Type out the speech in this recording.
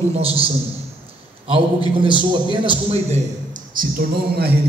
Do nosso sangue. Algo que começou apenas com uma ideia, se tornou uma realidade.